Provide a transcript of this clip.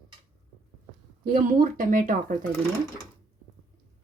ಈಗ 3 ಟೊಮೆಟೊ ಹಾಕ್ಕೊಳ್ತಾ ಇದ್ದೀನಿ.